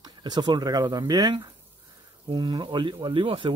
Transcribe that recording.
Eso fue un regalo también. Un olivo.